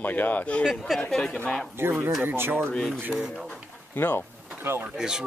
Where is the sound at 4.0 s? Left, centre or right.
Left.